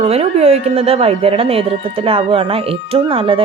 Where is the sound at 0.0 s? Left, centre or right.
Right.